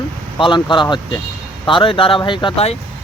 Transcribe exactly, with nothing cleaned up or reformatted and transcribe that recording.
পালন করা হচ্ছে। তারই ধারাবাহিকতায়।